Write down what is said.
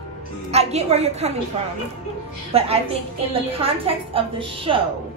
I get where you're coming from, but I think in the context of the show,